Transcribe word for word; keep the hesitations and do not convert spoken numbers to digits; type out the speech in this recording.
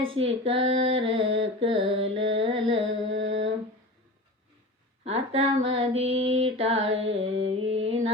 शिखर कलल, हातामधी टाळ.